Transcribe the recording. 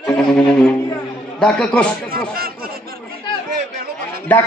Dacă